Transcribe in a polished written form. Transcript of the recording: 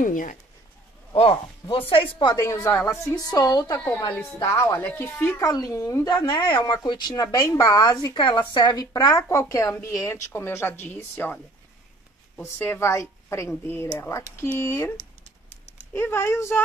Ó, vocês podem usar ela assim solta, como ela está, olha, que fica linda, né? É uma cortina bem básica, ela serve pra qualquer ambiente, como eu já disse, olha. Você vai prender ela aqui e vai usar.